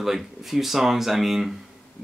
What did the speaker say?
Like a few songs, I mean,